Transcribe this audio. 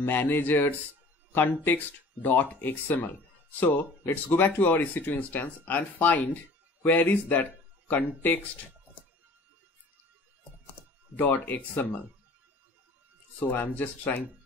Managers context.xml. So let's go back to our EC2 instance and find where is that context.xml. So I'm just trying.